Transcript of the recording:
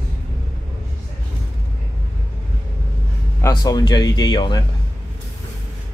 That's orange LED on it.